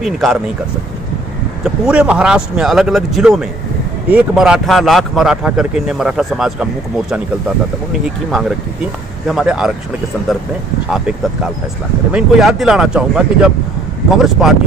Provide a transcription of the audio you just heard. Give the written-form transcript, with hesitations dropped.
इनकार नहीं कर सकते। जब पूरे महाराष्ट्र में अलग अलग जिलों में एक मराठा लाख मराठा करके इन्हें मराठा समाज का मूक मोर्चा निकलता था, तब उन्होंने एक ही मांग रखी थी कि हमारे आरक्षण के संदर्भ में आप एक तत्काल फैसला करें। मैं इनको याद दिलाना चाहूंगा कि जब कांग्रेस पार्टी।